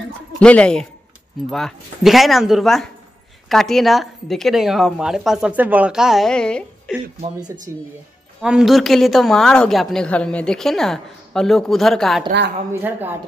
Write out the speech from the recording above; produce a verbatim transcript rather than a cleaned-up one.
ले ले ये, वाह दिखाई ना अमदुरबा, काटिए ना, देखे नहीं हमारे पास सबसे बड़का है, मम्मी से छीन लिए। अमदूर के लिए तो मार हो गया अपने घर में, देखे ना, और लोग उधर काट रहा, हम इधर काट।